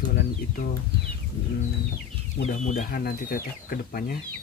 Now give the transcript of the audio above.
Jualan itu. Mudah-mudahan nanti Teteh kedepannya.